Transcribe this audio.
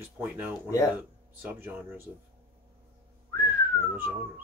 Just pointing out one of the subgenres of, you know, one of those genres.